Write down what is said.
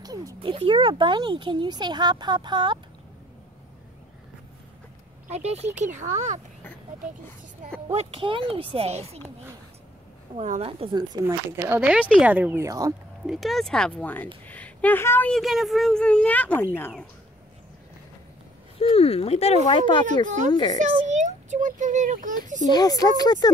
If you're a bunny, can you say hop, hop, hop? I bet he can hop. I bet he's just not. What can you say? Chasing an ant. Well, that doesn't seem like a good... Oh, there's the other wheel. It does have one. Now, how are you going to vroom vroom that one, though? We better wipe off your fingers. Do you want the little girl to show you? Yes, let's let the